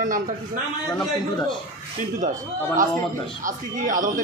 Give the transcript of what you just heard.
নামটা কি স্যার? আমার নাম পিন্টু দাস। পিন্টু দাস। বাবার নাম অমর দাস। আজকে কি আদালতে?